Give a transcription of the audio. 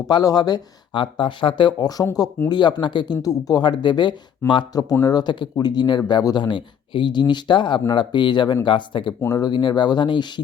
ঝোপালো হবে, আর তার সাথে অসংখ্য কুঁড়ি আপনাকে কিন্তু উপহার দেবে মাত্র 15 থেকে 20 দিনের ব্যবধানে। এই জিনিসটা আপনারা পেয়ে যাবেন গাছ থেকে 15 দিনের ব্যবধানে। এই।